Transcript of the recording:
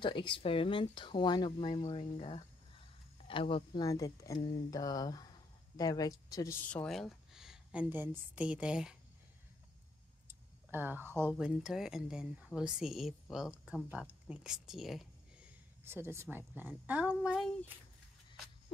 To experiment one of my moringa, I will plant it in the direct to the soil and then stay there whole winter, and then we'll see if we'll come back next year. So that's my plan. Oh my.